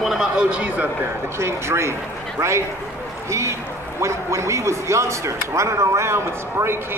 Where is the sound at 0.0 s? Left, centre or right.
Centre.